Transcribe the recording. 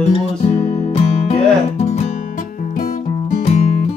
Was you, yeah.